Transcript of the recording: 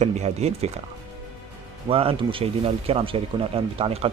بهذه الفكرة. وأنتم مشاهدينا الكرام شاركونا الآن بتعليقاتكم.